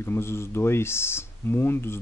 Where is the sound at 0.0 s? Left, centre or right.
Left.